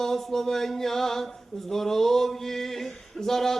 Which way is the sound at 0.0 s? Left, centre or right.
Centre.